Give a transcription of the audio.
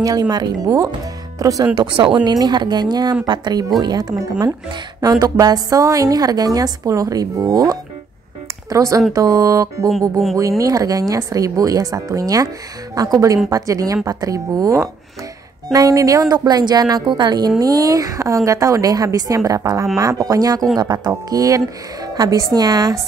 5.000. Terus untuk soun ini harganya 4.000 ya teman-teman. Nah untuk bakso ini harganya 10.000. Terus untuk bumbu-bumbu ini harganya 1.000 ya satunya. Aku beli 4 jadinya 4.000. Nah ini dia untuk belanjaan aku kali ini. Nggak tahu deh habisnya berapa lama. Pokoknya aku nggak patokin habisnya.